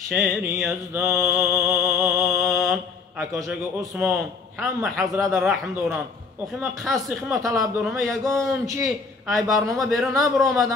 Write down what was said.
Шери Яздон. Акошаго Усмон, ҳама ҳазрат раҳм доранд. Охи ман қасди хума талаб дорам, ягон чи ай барнома берун набаромадам.